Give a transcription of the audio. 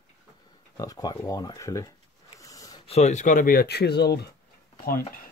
That's quite worn actually. So it's got to be a chiseled point.